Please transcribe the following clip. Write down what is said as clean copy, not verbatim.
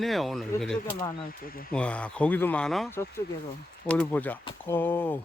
오늘 그래. 이쪽에 많아, 이쪽에. 와, 거기도 많아? 저쪽에도. 어디 보자. 오.